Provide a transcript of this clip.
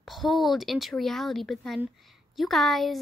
pulled into reality, but then you guys.